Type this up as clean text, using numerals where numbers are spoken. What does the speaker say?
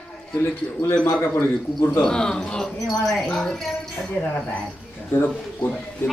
त्यसले उसले मार्का पऱ्यो कि कुकुर त हो। ए मलाई कति रगत आयो। त्यो त।